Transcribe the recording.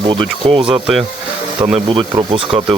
Будуть ковзати та не будуть пропускати.